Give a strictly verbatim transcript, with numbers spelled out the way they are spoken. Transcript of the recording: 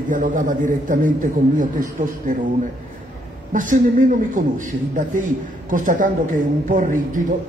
Dialogava direttamente col mio testosterone. Ma se nemmeno mi conosce, ribattei, constatando che, un po' rigido,